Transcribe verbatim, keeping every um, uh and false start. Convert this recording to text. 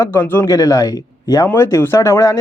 गंजून गेलेला आहे. यामुळे दिवसाढवळ्या आणि.